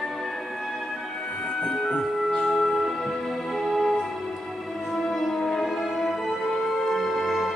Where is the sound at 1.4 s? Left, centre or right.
Centre.